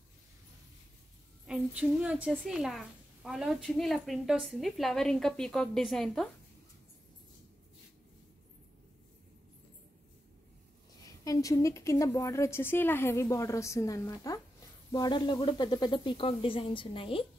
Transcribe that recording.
And చున్నీ వచ్చేసి ఇలా all over చున్నీ ఇలా ప్రింట్ వస్తుంది, ఫ్లవర్ ఇంకా పీకాక్ డిజైన్తో. అండ్ చున్నీకి కింద బార్డర్ వచ్చేసి ఇలా హెవీ బార్డర్ వస్తుంది అనమాట. బార్డర్లో కూడా పెద్ద పెద్ద పీకాక్ డిజైన్స్ ఉన్నాయి.